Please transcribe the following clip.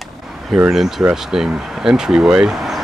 Here, an interesting entryway.